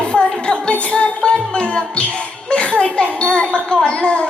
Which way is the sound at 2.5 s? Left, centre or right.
Left.